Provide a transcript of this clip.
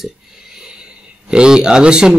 এই আদেশের।